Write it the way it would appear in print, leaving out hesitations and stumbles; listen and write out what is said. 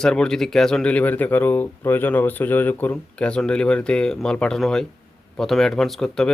Board যদি cash on ডেলিভারিতে কারো প্রয়োজন অবশ্যই যোগাযোগ করুন। ক্যাশ অন ডেলিভারিতে মাল পাঠানো হয়, প্রথমে অ্যাডভান্স করতে হবে।